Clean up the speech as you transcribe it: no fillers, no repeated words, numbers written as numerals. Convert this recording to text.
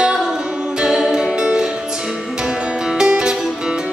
Owner too.